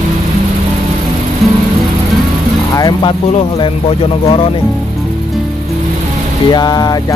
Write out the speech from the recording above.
AM40 Line Bojonegoro nih. Via